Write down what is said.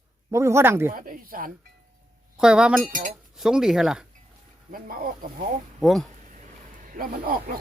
บ่มีพ่อดังติ มาได้อีสาน ค่อยว่ามัน เขา สงดีแฮะล่ะ มันมาออกกับเขา โอ้ แล้วมันออกแล้ว